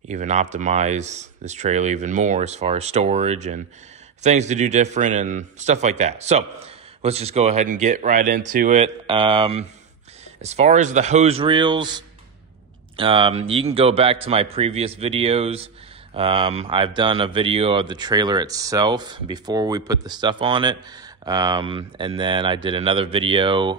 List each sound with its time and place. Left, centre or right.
0.1 s speech: centre